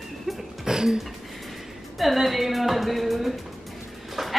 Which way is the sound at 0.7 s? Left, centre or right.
Centre.